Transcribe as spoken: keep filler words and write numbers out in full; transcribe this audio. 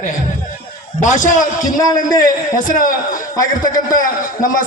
ಭಾಷಾ ಕಿನ್ನಾಳೆಂದೇ ಹೆಸರು ಆಗಿರ್ತಕ್ಕಂಥ ನಮ್ಮ.